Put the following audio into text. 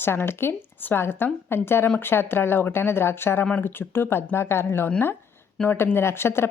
ఛానల్కి స్వాగతం. పంచారామ క్షేత్రాల్లో ఒకటైన ద్రాక్షారామానికి చుట్టూ పద్మాకారంలో ఉన్న 108 నక్షత్ర